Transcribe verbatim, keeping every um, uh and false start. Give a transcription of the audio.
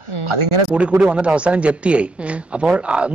അതിങ്ങനെ കൂടി കൂടി വന്നിട്ട് അവസാനം ജപ്തിയായി. അപ്പോൾ.